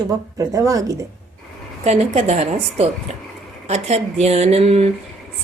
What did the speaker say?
ಶುಭಪ್ರದವಾಗಿದೆ. ಕನಕಧಾರಾ ಸ್ತೋತ್ರ. ಅಥ ಧ್ಯಾನಂ.